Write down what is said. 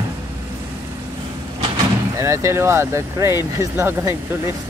And I tell you what, the crane is not going to lift.